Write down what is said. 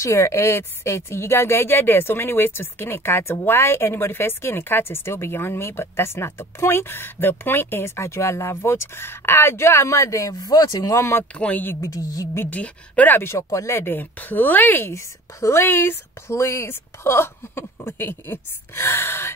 Year it's you gonna get there. So many ways to skin a cat. Why anybody first skin a cat is still beyond me, but that's not the point. The point is àjọ àlà vote. Àjọ àmàdé vote wọn mọ kan yigbidi yigbidi lórí àbí ṣọkọlẹ́dẹ̀. Please, please, please, please.